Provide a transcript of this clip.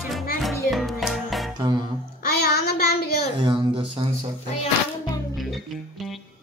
Ben biliyorum ayağını. Tamam. Ayağını ben biliyorum. Ayağını da sen sakla. Ayağını ben biliyorum.